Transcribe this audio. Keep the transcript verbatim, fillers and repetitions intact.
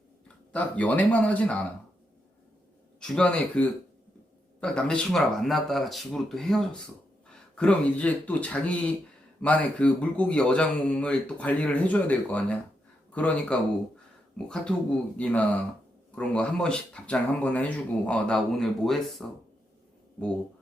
딱 연애만 하진 않아. 주변에 그 딱 남자친구랑 만났다가 집으로 또 헤어졌어. 그럼 이제 또 자기만의 그 물고기 어장을 또 관리를 해줘야 될 거 아니야. 그러니까 뭐, 뭐 카톡이나 그런 거 한 번씩 답장 한 번 해주고, 어, 나 오늘 뭐 했어. 뭐.